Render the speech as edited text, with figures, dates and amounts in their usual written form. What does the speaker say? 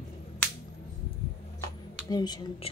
Meron siyang.